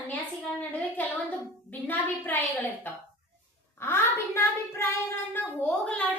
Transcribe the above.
ಸನ್ಯಾಸಿಗಳ ನಡುವೆ ಕೆಲವೊಂದು ಭಿನ್ನಾಭಿಪ್ರಾಯಗಳಿರ್ತಾವ. ಆ ಭಿನ್ನಾಭಿಪ್ರಾಯಗಳನ್ನ ಹೋಗಲಾಡಿಸೋದು.